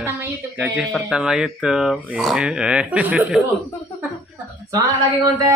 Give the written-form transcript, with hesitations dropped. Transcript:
Pertama YouTube. Gaji pertama YouTube. Iya. Semangat lagi ngonten.